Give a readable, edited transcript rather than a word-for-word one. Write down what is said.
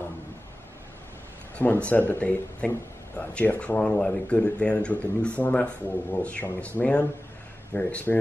Someone said that they think JF Caron will have a good advantage with the new format for World's Strongest Man. Very experienced.